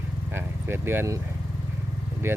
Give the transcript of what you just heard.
เกิดเดือน